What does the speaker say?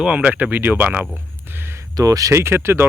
আমরা একটা ভিডিও বানাবো। তো সেই ক্ষেত্রে।